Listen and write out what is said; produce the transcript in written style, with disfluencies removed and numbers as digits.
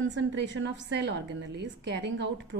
Concentration of cell organelles carrying out.